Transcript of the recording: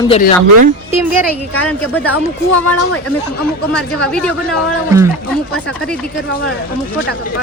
અંદર જાહું. ટીમ વેરાઈ ગઈ, કારણ કે બધા અમુક કુવા વાળા હોય, અમુક અમારા જેવા વિડીયો બનાવવા વાળા હોય, અમુક પાછા ખરીદી કરવા વાળા, અમુક ફોટા કરવા.